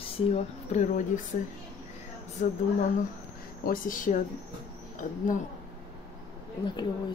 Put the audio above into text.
Красиво в природі все задумано. Ось іще одна накльовується.